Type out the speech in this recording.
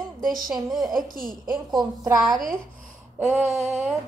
Deixem-me aqui encontrar.